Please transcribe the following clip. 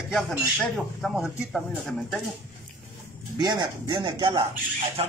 Aquí al cementerio, estamos cerquita, mira el cementerio. Viene aquí a echar.